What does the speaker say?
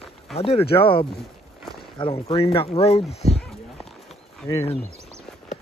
I did a job out on Green Mountain Road, and